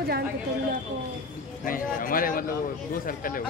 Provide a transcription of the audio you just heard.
जानते तरुणा को? नहीं, हमारे मतलब वो 2 साल पहले।